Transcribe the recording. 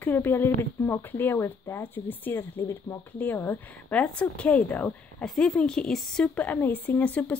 Could be a little bit more clear with that. You can see that a little bit more clearer, but that's okay though. I still think he is super amazing and super.